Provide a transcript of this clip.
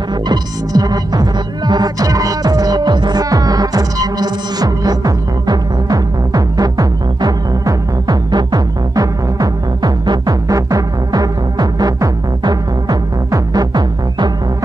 La carogna!